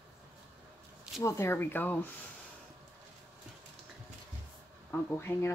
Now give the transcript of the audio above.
Well, there we go. I'll go hang it